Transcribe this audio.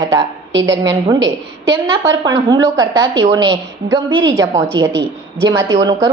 હતા. તે દરમિયાન ભૂંડે તેમના પર પણ હુમલો કરતા તેઓને ગંભીર ઈજા પહોંચી હતી, જેમાં તેઓનું કરુણ